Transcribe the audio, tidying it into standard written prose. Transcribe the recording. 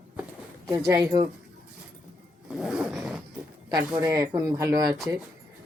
তো যাই হোক, তারপরে এখন ভালো আছে।